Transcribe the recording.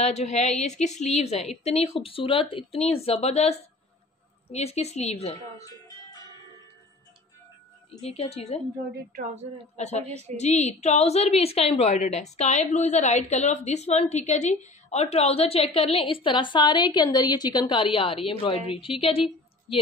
जो है ये इसकी स्लीव्स हैं, इतनी खूबसूरत, इतनी ज़बरदस्त ये इसकी स्लीव्स हैं। ये क्या चीज़ है? एम्ब्रॉयडर्ड ट्राउजर है। अच्छा जी, ट्राउज़र भी इसका एम्ब्रॉयडर्ड है। Sky blue is the right colour of this one, ठीक है जी। और ट्राउज़र चेक कर लें, इस तरह सारे के अंदर ये चिकनकारी आ रही है एम्ब्रॉयडरी, ठीक है जी। ये।